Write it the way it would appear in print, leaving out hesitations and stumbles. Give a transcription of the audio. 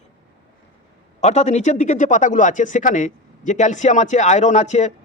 অর্থাৎ নিচের দিকের যে পাতাগুলো আছে সেখানে যে ক্যালসিয়াম আছে, আয়রন আছে,